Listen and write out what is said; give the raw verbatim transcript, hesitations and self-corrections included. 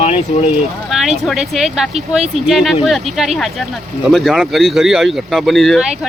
પાણી છોડે છે. પાણી છોડે છે, બાકી કોઈ સિંચાઈના કોઈ અધિકારી હાજર નથી. તમે જાણ કરી ખરી આવી ઘટના બની છે? આ એ.